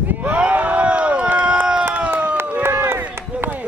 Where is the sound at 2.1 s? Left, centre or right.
Centre.